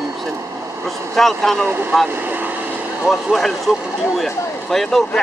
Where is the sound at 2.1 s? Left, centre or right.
Right.